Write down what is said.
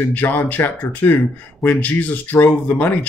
In John chapter 2, when Jesus drove the money